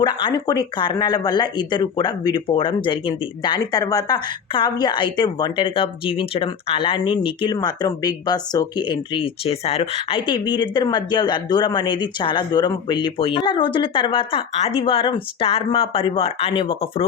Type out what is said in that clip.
కూడా అనుకోని కారణాల వల్ల ఇద్దరు కూడా విడిపోవడం జరిగింది. దాని తర్వాత కావ్య అయితే ఒంటరిగా జీవించడం, అలానే నిఖిల్ మాత్రం బిగ్ బాస్ షోకి ఎంట్రీ ఇచ్చేశారు. అయితే వీరిద్దరి మధ్య దూరం అనేది చాలా దూరం వెళ్ళిపోయింది. చాలా రోజుల తర్వాత ఆదివారం స్టార్ మా పరివార్ అనే ఒక